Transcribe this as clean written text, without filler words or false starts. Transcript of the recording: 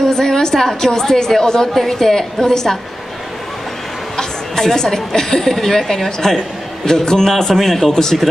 ございました。今日ステージで踊ってみてどうでした？ありましたね。ようやくありました。はい、こんな寒い中お越しくだ